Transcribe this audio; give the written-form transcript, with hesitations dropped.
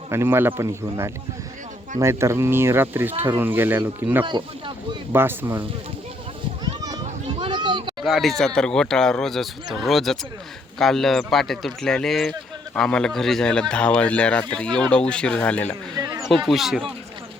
आणि मला पण घेऊन आले. नाहीतर मी रात्रीच ठरवून गेलेलो की नको बास म्हणून. गाडीचा तर घोटाळा रोजच होतो, रोजच. काल पाटे तुटलेले, आम्हाला घरी जायला 10 वाजल्या रात्री. एवढा उशीर झालेला, खूप उशीर.